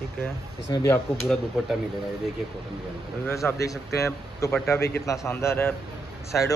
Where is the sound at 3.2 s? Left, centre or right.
Centre.